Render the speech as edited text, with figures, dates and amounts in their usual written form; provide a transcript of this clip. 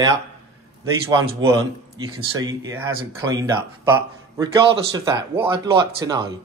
Out. These ones weren't. You can see it hasn't cleaned up. But regardless of that, what I'd like to know